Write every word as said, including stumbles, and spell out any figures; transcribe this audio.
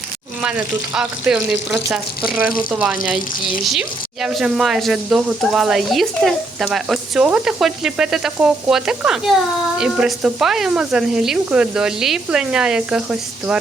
У мене тут активний процес приготування їжі. Я вже майже доготувала їсти. Давай ось цього ти хочеш ліпити такого котика? Да. І приступаємо з Ангелінкою до ліплення якихось тварин.